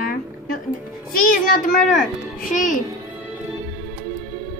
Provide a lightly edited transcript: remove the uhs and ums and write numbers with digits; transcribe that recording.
No, she is not the murderer. She.